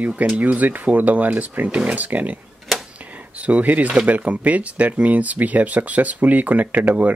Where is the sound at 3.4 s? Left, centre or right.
Right.